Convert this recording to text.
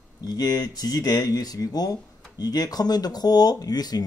이게 지지대 USB고 이게 커맨드 코어 USB입니다.